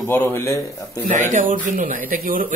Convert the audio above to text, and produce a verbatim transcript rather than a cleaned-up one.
বড় হইলে আপনি না, এটা ওর জন্য না, এটা কি ওর?